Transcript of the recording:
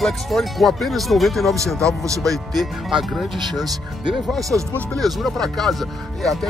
Blackstone, com apenas 99 centavos você vai ter a grande chance de levar essas duas belezuras para casa e até